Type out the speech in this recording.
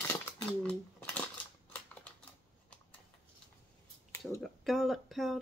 So we've got garlic powder.